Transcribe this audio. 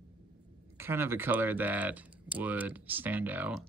Kind of a color that would stand out.